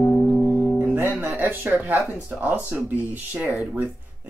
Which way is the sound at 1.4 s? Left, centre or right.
Right.